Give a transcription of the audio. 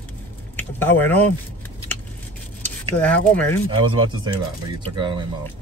Está bueno. Se deja comer. I was about to say that, but you took it out of my mouth.